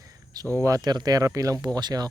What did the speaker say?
So water therapy lang po kasi ako.